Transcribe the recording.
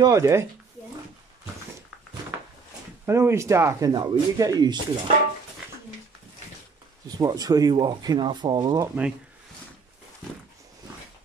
Geordie? Yeah. I know it's dark and that, but you get used to that. Yeah. Just watch where you're walking, I'll fall a lot, mate.